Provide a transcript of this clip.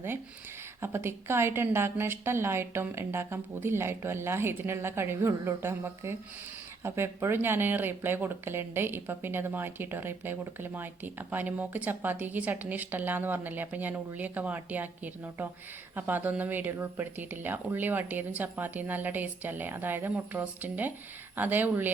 അപ്പോൾ തിക്കായിട്ട് ഉണ്ടാക്കണ ഇഷ്ടമല്ലായിട്ടും ഉണ്ടാക്കാൻ പൂതില്ലായിട്ടും അല്ല, ഇതിനുള്ള കഴിവേ ഉള്ളൂ കേട്ടോ നമുക്ക്. അപ്പോൾ എപ്പോഴും ഞാൻ റീപ്ലൈ കൊടുക്കലുണ്ട്. ഇപ്പം പിന്നെ അത് മാറ്റിയിട്ടോ, റീപ്ലൈ കൊടുക്കൽ മാറ്റി. അപ്പോൾ അനുമോക്ക് ചപ്പാത്തിക്ക് ചട്ടണി ഇഷ്ടമല്ല എന്ന് പറഞ്ഞില്ലേ, അപ്പോൾ ഞാൻ ഉള്ളിയൊക്കെ വാട്ടിയാക്കിയിരുന്നു കേട്ടോ. അപ്പോൾ അതൊന്നും വീഡിയോയിൽ ഉൾപ്പെടുത്തിയിട്ടില്ല. ഉള്ളി വാട്ടിയതും ചപ്പാത്തിയും നല്ല ടേസ്റ്റ് അല്ലേ, അതായത് മുട്ട റോസ്റ്റിന്റെ അതേ ഉള്ളി.